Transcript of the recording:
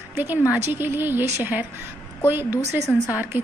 लेकिन माजी के लिए ये शहर कोई दूसरे संसार की।